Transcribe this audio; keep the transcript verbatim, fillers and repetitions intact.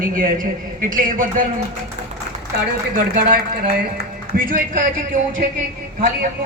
ગયા છે, એટલે એ બદલ તાળીઓથી ગડગડાટ કરાય. બીજું એક આજે કેવું છે કે ખાલી એમનું.